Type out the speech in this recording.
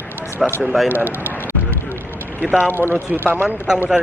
Stasiun Tainan. Kita menuju taman, kita mau cari